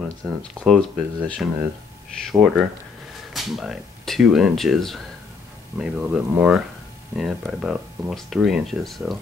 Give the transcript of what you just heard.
When it's in its closed position, it is shorter by 2 inches, maybe a little bit more. Yeah, probably about almost 3 inches. So.